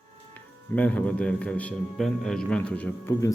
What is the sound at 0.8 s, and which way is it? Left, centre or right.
A man's voice, centre.